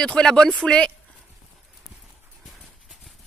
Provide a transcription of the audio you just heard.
De trouver la bonne foulée.